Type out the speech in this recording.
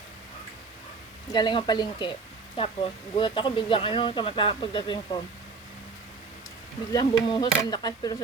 Galing ang palengke. Tapos, gulat ako biglang ano, tumatawag pagdating ko. Biglang bumuhos ang lakas pero sa